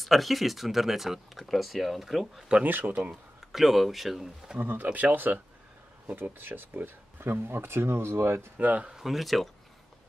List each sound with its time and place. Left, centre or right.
0.0 s speech: centre
2.6 s speech: right
3.1 s speech: centre
4.6 s speech: right
8.5 s speech: right
8.9 s speech: centre